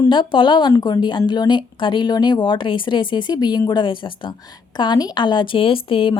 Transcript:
పులావ్ అనుకోండి, అందులోనే కర్రీలోనే వాటర్ ఎసిరేసేసి బియ్యం కూడా వేసేస్తాం. కానీ అలా చేస్తే.